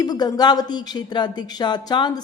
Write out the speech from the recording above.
ಗಂಗಾವತಿ ಕ್ಷೇತ್ರ ಅಧ್ಯಕ್ಷ ಚಾಂದ್.